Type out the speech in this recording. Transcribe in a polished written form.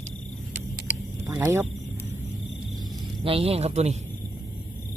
ปลาไหลครับ ไงแห้งครับตัวนี้